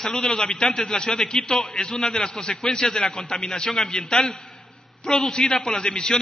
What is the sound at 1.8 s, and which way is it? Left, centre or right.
A man's voice, left.